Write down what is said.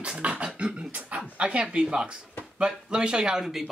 I can't beatbox, but let me show you how to beatbox.